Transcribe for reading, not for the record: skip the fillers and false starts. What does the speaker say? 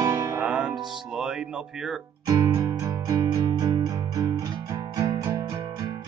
And sliding up here.